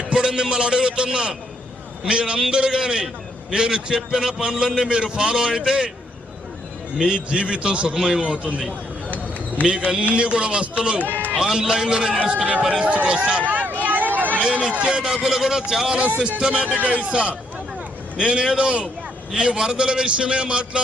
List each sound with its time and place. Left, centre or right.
0.0 s a man's voice: centre
7.0 s a man's voice: centre
9.0 s a sound: left
9.6 s a man's voice: centre
11.3 s a man's voice: centre
12.5 s a man's voice: right
13.8 s a sound: right
14.7 s a man's voice: right
14.9 s a man's voice: centre
16.7 s a man's voice: right
17.1 s a man's voice: centre